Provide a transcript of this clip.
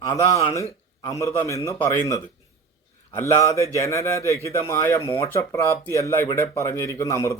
അതാണ് അമൃതമെന്ന് പറയുന്നത്. അല്ലാതെ ജനനരഹിതമായ മോക്ഷപ്രാപ്തിയല്ല ഇവിടെ പറഞ്ഞിരിക്കുന്ന അമൃതം.